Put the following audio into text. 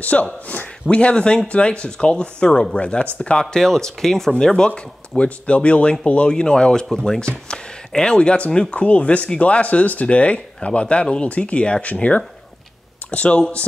So we have a thing tonight. It's called the Thoroughbred. That's the cocktail. It came from their book, which there'll be a link below. You know I always put links. And we got some new cool Vhisky glasses today. How about that? A little tiki action here. So